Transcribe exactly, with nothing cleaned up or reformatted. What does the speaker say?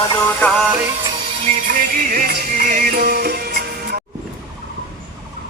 আলোটাই নিভে গিয়েছিল।